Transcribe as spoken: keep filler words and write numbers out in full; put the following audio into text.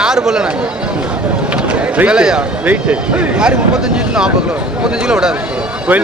ஆறு பல்லுண்ணே. விலையா? வெயிட்டு? மாதிரி முப்பத்தஞ்சு நாற்பது கிலோ, முப்பத்தஞ்சு கிலோ விடாது. கோயில்.